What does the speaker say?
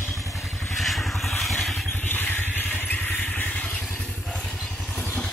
(no speech)